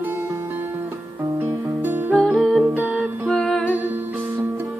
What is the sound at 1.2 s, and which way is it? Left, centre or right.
Music, right.